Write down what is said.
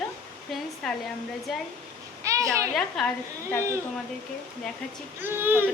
Friends, তাহলে আমরা যাই, যাওয়া যাক, আর তারপর তোমাদেরকে দেখাচ্ছি।